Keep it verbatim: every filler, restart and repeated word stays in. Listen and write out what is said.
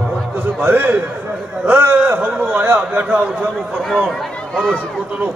ભાઈ, એ હવનું આયા બેઠા ઉઠ્યાનું પ્રમાણ મારો શિકોતરનો.